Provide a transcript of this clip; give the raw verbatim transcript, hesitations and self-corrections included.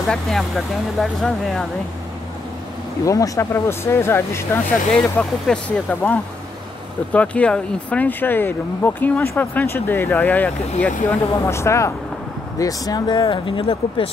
Dá tempo, já tem unidades à venda, hein? E vou mostrar pra vocês a distância dele pra Cupecê, tá bom? Eu tô aqui, ó, em frente a ele, um pouquinho mais pra frente dele, ó. E aqui, e aqui onde eu vou mostrar, descendo é a Avenida Cupecê.